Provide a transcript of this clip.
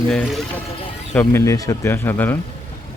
সব মিলিয়ে সত্যি অসাধারণ।